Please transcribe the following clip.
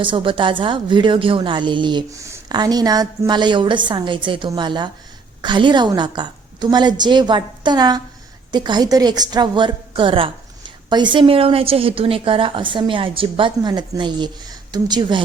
सोबत आज हा व्हिडिओ घेऊन आलेली आहे. आणि ना मला एवढंच सांगायचं आहे तुम्हाला, खाली राहू नका. तुम्हाला जे वाटतं ना ते काहीतरी एक्स्ट्रा वर्क करा. पैसे मिळवण्याच्या हेतूने करा असं मी अजिबात म्हणत नाही आहे. तुमची.